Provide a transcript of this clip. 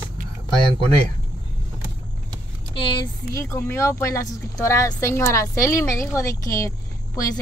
Vayan con ella. Sí, conmigo pues la suscriptora señora Araceli me dijo de que pues.